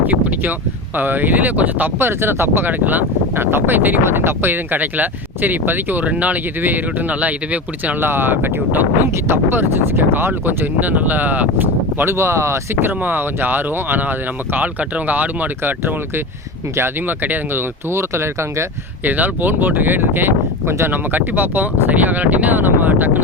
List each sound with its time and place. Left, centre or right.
0.0 s a sound: right
0.9 s speech: right
2.0 s speech: right
2.6 s speech: right
8.0 s speech: right
12.1 s speech: right
12.9 s speech: right
17.9 s speech: right
19.0 s speech: right